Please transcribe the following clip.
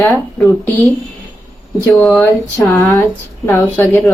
রুটি, জল, ছাঁচ, লাউ শাকের।